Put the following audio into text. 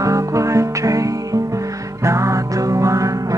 Dogwood tree, not the one.